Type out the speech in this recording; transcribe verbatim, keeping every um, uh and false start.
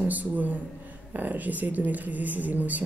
Où euh, euh, j'essaye de maîtriser ses émotions.